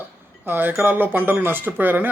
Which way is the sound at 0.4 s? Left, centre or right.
Right.